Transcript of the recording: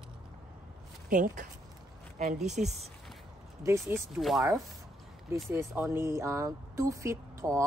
Pink, and this is dwarf. This is only 2 feet tall.